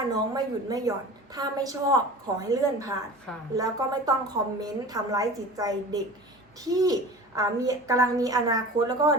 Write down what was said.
น้องไม่หยุดไม่หย่อน ถ้าไม่ชอบขอให้เลื่อนผ่าน ค่ะ แล้วก็ไม่ต้องคอมเมนต์ทำร้ายจิตใจเด็กที่ มีกำลังมีอนาคตแล้วก็